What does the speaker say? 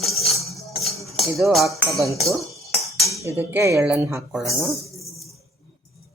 ಇದು ಆಗ್ತಾ ಬಂತು. ಇದಕ್ಕೆ ಎಳ್ಳನ್ನು ಹಾಕ್ಕೊಳ್ಳೋಣ.